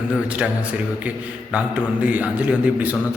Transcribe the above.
வந்து வச்சுட்டாங்க. சரி ஓகே, டாக்டர் வந்து அஞ்சலி வந்து இப்படி சொன்னது.